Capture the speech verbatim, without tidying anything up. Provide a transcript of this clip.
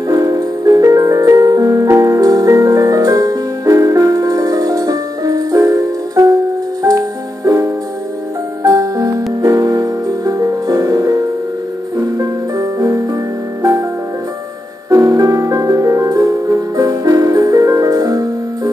(no speech)